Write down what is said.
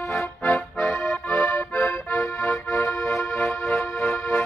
(no speech)